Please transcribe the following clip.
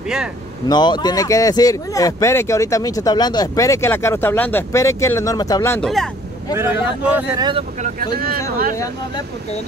Bien. No, tiene que decir, espere que ahorita Micho está hablando, espere que la Caro está hablando, espere que la Norma está hablando. Pero yo no puedo hacer eso porque lo que hacen es enojarse. Yo ya no hablé porque yo